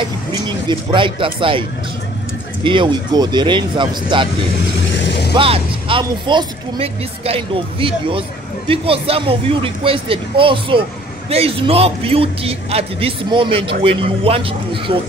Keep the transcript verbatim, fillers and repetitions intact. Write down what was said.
Bringing the brighter side. Here we go, the rains have started. But I'm forced to make this kind of videos because some of you requested also. There is no beauty at this moment when you want to show.